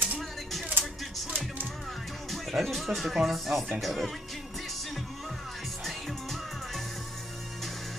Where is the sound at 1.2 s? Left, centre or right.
Right.